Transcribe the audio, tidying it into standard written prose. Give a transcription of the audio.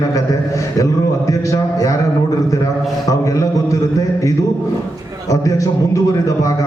ಕತೆ. ಎಲ್ಲರೂ ಅಧ್ಯಕ್ಷ ಯಾರ್ಯಾರು ನೋಡಿರ್ತೀರ ಅವ್ರಿಗೆಲ್ಲ ಗೊತ್ತಿರುತ್ತೆ, ಇದು ಅಧ್ಯಕ್ಷ ಮುಂದುವರಿದ ಭಾಗ.